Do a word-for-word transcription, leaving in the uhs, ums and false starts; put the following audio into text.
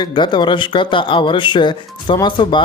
ગત વર્ષ કરતાં આ વર્ષે ચોમાસું.